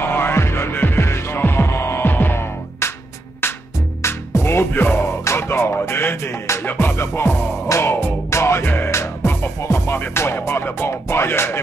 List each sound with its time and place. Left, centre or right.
0.0 s music: left
4.0 s music: left
6.6 s music: left
9.9 s music: left